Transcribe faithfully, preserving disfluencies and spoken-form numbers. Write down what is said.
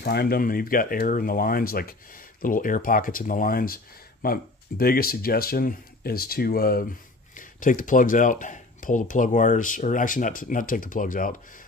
Primed them and you've got air in the lines, like little air pockets in the lines, my biggest suggestion is to uh, take the plugs out, pull the plug wires, or actually not, not take the plugs out.